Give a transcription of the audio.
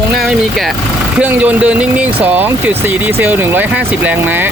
หน้าไม่มีแกะ เครื่องยนต์เดินนิ่งๆ 2.4 ดีเซล 150 แรงม้า